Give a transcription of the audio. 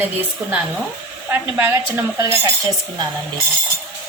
తీసుకున్నాను. వాటిని బాగా చిన్న ముక్కలుగా కట్ చేసుకున్నానండి.